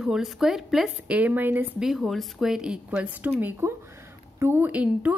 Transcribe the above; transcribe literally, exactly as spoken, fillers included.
Whole square plus a minus b whole square equals to మీకు two into.